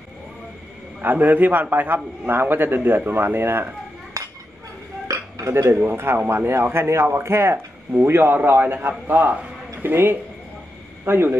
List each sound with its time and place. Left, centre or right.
1.0 s a man's voice: right
3.1 s cutlery: right
5.0 s dishes: right
5.8 s a man's voice: right